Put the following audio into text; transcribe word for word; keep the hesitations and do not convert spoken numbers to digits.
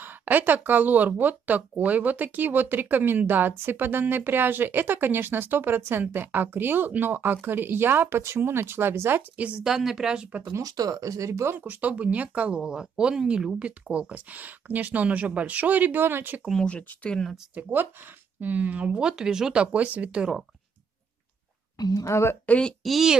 Это колор вот такой, вот такие вот рекомендации по данной пряже. Это, конечно, стопроцентный акрил, но акрил... я почему начала вязать из данной пряжи? Потому что ребенку, чтобы не кололо, он не любит колкость. Конечно, он уже большой ребеночек, ему уже четырнадцатый год. Вот вяжу такой свитерок. И